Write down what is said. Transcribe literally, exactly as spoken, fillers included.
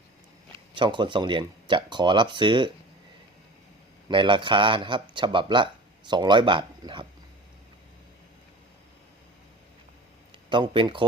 ช่องคนส่องเหรียญจะขอรับซื้อ ในราคานะครับ ฉบับละ สองร้อย บาทนะครับ ต้องเป็นโค